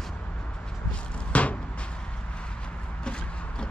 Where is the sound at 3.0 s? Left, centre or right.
Left.